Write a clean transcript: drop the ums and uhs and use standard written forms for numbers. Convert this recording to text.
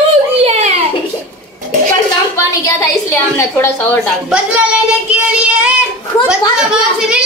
ऊपर कम पानी गया था इसलिए हमने थोड़ा सा और डाल दिया। बदला लेने के लिए। खुद। बदला।